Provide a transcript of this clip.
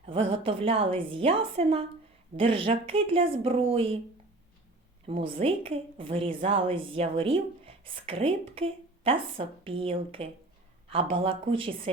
Виготовляли з ясена держаки для зброї. Музики вирізали з яворів скрипки та сопілки, а балакучі.